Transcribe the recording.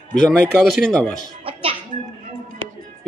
Bisa naik ke atas ini nggak, Mas? Pecah.